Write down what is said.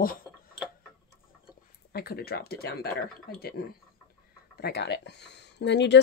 I could have dropped it down better. I didn't, but I got it. And then you just